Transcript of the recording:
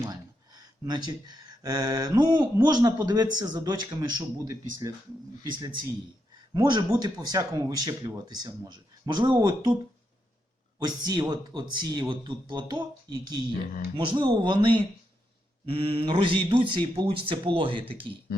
Значить, ну, можна подивитися за дочками, що буде після цієї. Може бути, по-всякому вищеплюватися може. Можливо, от тут ось ці от тут плато, які є, можливо, вони розійдуться і получаться пологи такі.